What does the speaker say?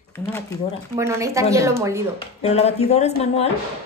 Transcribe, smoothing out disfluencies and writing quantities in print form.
Una batidora. Bueno, necesitan hielo molido. Pero la batidora es manual.